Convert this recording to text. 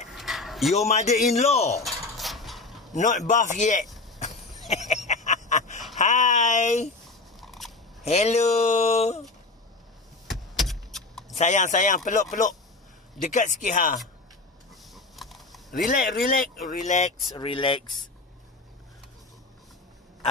Your mother-in-law not bath yet. Hi. Hello. Sayang, sayang, peluk, peluk. Dekat sikit ha. Relax, relax, relax, relax.